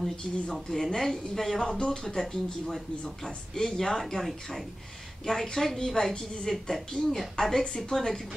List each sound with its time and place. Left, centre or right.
0.3 s speech: centre
7.6 s a woman's voice: left